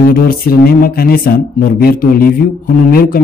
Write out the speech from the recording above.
Jogadór sira-ne'e mak hanesan Norberto Olívio, ho númeru